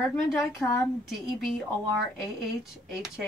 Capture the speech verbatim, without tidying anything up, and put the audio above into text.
Herdman dot com, D E B O R A H H A.